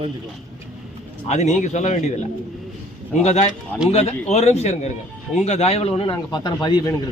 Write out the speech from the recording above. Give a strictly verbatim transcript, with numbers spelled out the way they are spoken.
அது நீங்க சொல்ல வேண்டியதில்லை. உங்க தாய் உங்க த- ஒரு நிமிஷம் இருங்க இருங்க. உங்க தயவுல ஒண்ணு நாங்க பத்திரம் பதிய வேணுங்கிறது.